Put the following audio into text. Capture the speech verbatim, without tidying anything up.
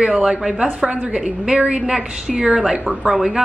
Like, my best friends are getting married next year, like we're growing up.